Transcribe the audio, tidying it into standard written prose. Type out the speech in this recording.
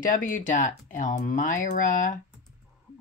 www.elmira.